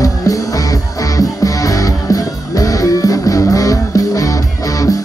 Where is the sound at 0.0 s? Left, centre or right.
Left.